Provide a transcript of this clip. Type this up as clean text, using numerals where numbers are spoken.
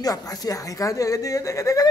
Il a passé, regardez, regardez, regardez, regardez.